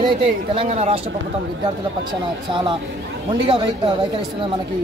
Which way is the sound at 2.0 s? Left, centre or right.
Right.